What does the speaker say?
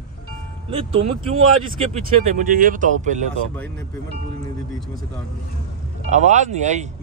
नहीं, तुम क्यों आज इसके पीछे थे, मुझे ये बताओ पहले तो। भाई ने पेमेंट पूरी नहीं दी, बीच में से काट दी। आवाज नहीं आई।